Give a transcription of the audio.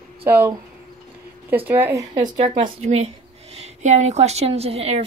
So just direct message me if you have any questions, or